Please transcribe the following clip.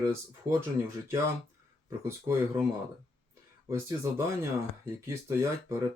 Входження в життя приходської громади. Ось ці завдання, які стоять перед.